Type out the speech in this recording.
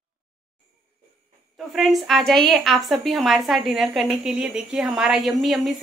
तो फ्रेंड्स आ जाइए आप सब भी हमारे साथ डिनर करने के लिए। देखिए हमारा यम्मी यम्मी।